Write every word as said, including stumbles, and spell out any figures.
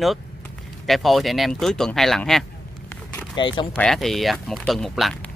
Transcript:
Nước. Cây phôi thì anh em tưới tuần hai lần ha. Cây sống khỏe thì một tuần một lần.